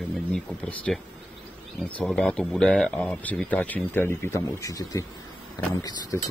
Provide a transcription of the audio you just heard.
Medníku prostě něco agátu bude a při vytáčení té lípy tam určitě ty rámky, co teď jsou.